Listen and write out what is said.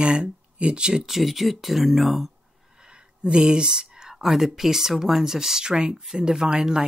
These are the peaceful ones of strength and divine light.